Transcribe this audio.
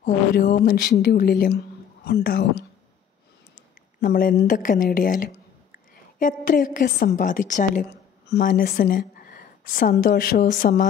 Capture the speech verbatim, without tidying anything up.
ഓരോ മനുഷ്യന്റെ ഉള്ളിലും ഉണ്ടാവും. നമ്മൾ എന്തൊക്കെ നേടിയാലും എത്രയൊക്കെ സമ്പാദിച്ചാലും മനസ്സിന് സന്തോഷവും സമാ.